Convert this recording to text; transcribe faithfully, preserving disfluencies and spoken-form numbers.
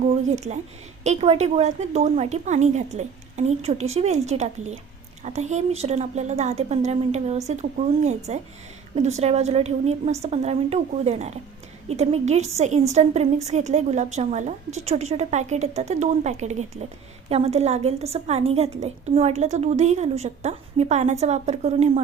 गूळ घेतला आहे. एक वाटी गुळात मी दोन वाटी पाणी घातलं आहे आणि एक छोटीशी वेलची टाकली आहे. आता हे मिश्रण आपल्याला दहा ते पंधरा मिनटं व्यवस्थित उकळून घ्यायचं आहे. मी दुसऱ्या बाजूला ठेवून मस्त पंधरा मिनटं उकळू देणार आहे. इथे मी गिट्सचे इन्स्टंट प्रिमिक्स घेतले आहे गुलाबजामवाला, जे छोटे छोटे पॅकेट येतात ते दोन पॅकेट घेतले. यामध्ये लागेल तसं पाणी घातलं आहे. तुम्ही वाटलं तर दूधही घालू शकता. मी पाण्याचा वापर करून हे.